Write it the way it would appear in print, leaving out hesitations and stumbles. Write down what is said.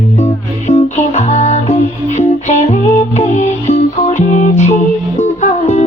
কিভাবে প্রেমেতে পড়েছি আমি।